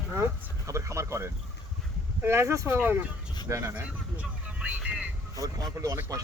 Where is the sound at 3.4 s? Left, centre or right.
Right.